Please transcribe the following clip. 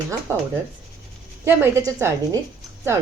हा पावडर त्या मैद्याच्या चाळणीने.